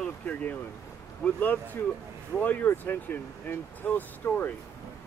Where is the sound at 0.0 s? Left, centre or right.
Left.